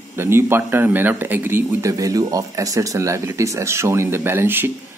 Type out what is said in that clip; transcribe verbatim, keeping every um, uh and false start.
The new partner may not agree with the value of assets and liabilities as shown in the balance sheet.